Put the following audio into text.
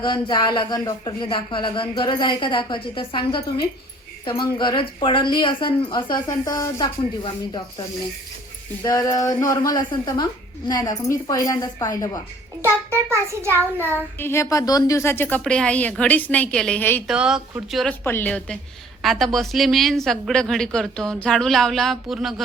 लागन, जा लागन, डॉक्टरले दाखवा लागन. गरज आहे का दाखवायची तर सांगा तुम्ही. तर मग गरज पडली असन, असं असन तर दाखवून देऊ आम्ही डॉक्टरने. जर नॉर्मल असन तर मग नाही दाखव. मी पहिल्यांदाच पाहिलं बा. डॉक्टर पाशी जाऊ ना. हे पा, 2 दिवसाचे कपडे आहे, हे घडीच नाही केले. हे इथं खुर्चीवरच पडले होते. आता बसले मी आणि सगळं घडी करतो. झाडू लावला पूर्ण.